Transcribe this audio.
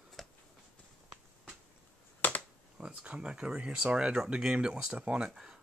Let's come back over here. Sorry, I dropped the game. Didn't want to step on it.